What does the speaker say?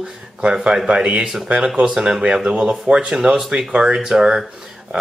Clarified by the Ace of Pentacles, and then we have the Wheel of Fortune. Those three cards are